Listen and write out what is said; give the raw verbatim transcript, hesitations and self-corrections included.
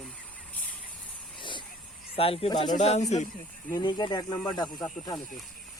চাল কি ভালোটা আনছি? মিনিকেট এক নম্বর ডাকু চাত্তর টানেছে।